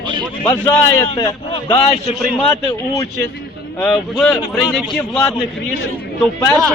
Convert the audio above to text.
Бажаєте далі приймати участь в прийнятті владних рішень, то в першу